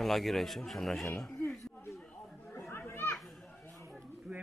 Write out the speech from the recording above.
लागिरहेछ सनराइज हेर्न।